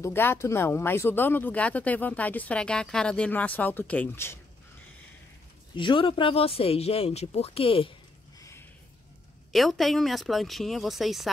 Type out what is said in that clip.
Do gato, não. Mas o dono do gato, eu tenho vontade de esfregar a cara dele no asfalto quente. Juro pra vocês, gente, porque eu tenho minhas plantinhas, vocês sabem.